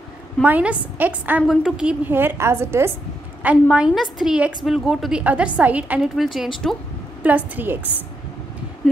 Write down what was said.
Minus x I am going to keep here as it is, and minus 3x will go to the other side and it will change to plus 3x.